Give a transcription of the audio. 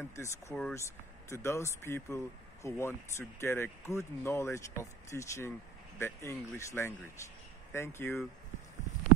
This course to those people who want to get a good knowledge of teaching the English language. Thank you.